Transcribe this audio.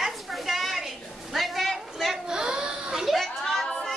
That's from Daddy. Let Todd see.